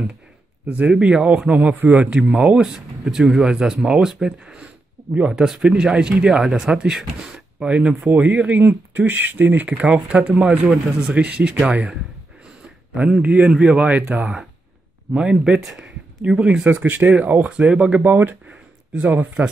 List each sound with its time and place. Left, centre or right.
0.7 s speech: centre
2.6 s speech: centre
12.6 s a sound: centre
13.5 s speech: centre
18.0 s speech: right
19.4 s speech: centre